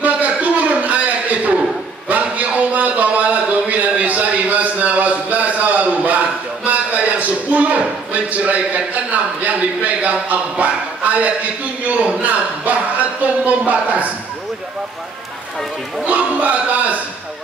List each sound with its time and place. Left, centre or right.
0.0 s a sound: right
11.9 s a man's voice: right
16.1 s a man's voice: right